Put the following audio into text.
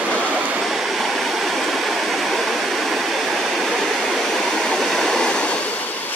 (no speech)